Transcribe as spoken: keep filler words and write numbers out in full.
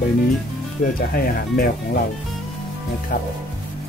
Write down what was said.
ใบนี้เพื่อจะให้อาหารแมวของเรา นะครับ